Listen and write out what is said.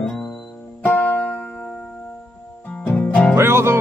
Well, the